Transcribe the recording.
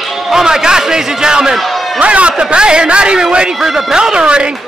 Oh my gosh, ladies and gentlemen, right off the bat here, not even waiting for the bell to ring.